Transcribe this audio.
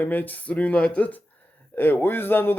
Manchester United. O yüzden dolayı.